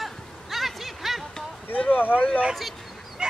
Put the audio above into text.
Gider du at holde op?